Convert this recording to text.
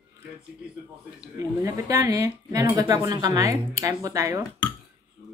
Ayan, bon appetit eh. Meron pa ako ng kamay. Kain po tayo.